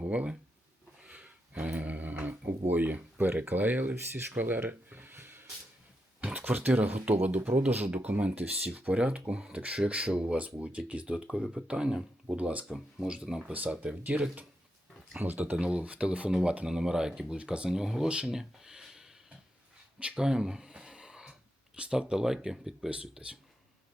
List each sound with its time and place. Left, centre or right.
0.0 s speech: right
3.9 s speech: right
4.4 s a sound: right
6.1 s speech: right
13.8 s speech: right
15.5 s speech: centre
17.7 s speech: centre
20.0 s a sound: centre
21.8 s speech: centre
22.9 s speech: centre